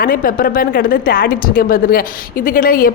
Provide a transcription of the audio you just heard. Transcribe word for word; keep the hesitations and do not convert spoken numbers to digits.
நானே pepper pan கிடந்து தேடிட்டு இருக்கேன் பார்த்துருங்க. இதுக்கிட்ட.